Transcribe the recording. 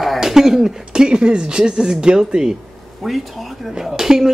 Keaton is just as guilty. What are you talking about? Keaton.